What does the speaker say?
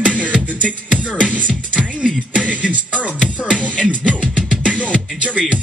Winner, then take the girl. See Tiny play against Earl the Pearl and Will, Big O, and Jerry.